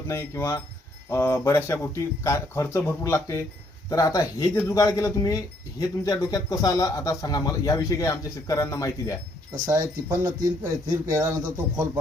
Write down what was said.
नाही किंवा बऱ्याचशा गोष्टी का खर्च भरपूर लागते. तर आता हे जे जुगाड केलं तुम्ही, हे तुमच्या डोक्यात कसं आलं आता सांगा मला. याविषयी काही आमच्या शेतकऱ्यांना माहिती द्या. कसं आहे, 53 3 3 पेरानंतर तो खोल.